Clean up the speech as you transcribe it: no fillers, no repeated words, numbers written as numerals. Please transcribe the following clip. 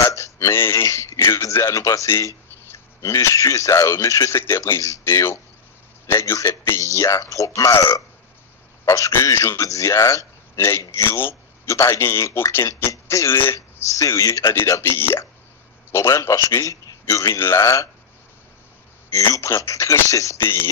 Mais je dis à nous penser, monsieur ça, monsieur secteur privé, nèg yo fait pays a trop mal. Parce que je dis à nèg yo, yo pas gagné aucun intérêt sérieux en dedans pays. Vous comprenez? Parce que yo vinn là, yo prend richesse pays.